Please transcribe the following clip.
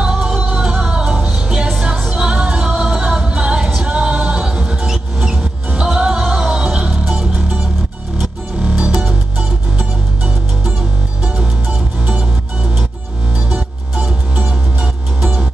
Oh, yes, I'll swallow up my tongue. Oh.